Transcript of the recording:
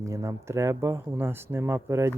Нам треба, у нас нема передньої.